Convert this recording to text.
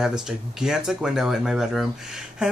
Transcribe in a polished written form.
I have this gigantic window in my bedroom.